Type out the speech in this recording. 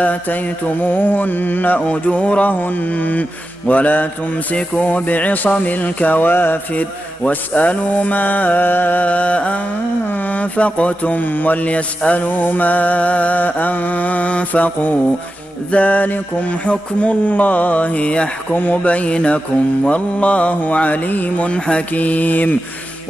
آتيتموهن أجورهن ولا تمسكوا بعصم الكوافر واسألوا ما أنفقتم وليسألوا ما أنفقوا ذلكم حكم الله يحكم بينكم والله عليم حكيم.